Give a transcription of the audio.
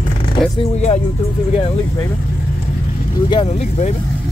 Let's see what we got, YouTube. See what we got in the leaks, baby. See what we got in the leaks, baby.